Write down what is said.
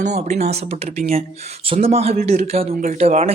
அப்படின்னு ஆசைப்பட்டிருப்பீங்க. சொந்தமாக வீடு இருக்காது உங்கள்கிட்ட, வாடகை.